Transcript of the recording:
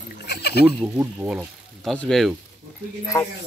উঠবো উঠবো বলো, তাও যাই হোক।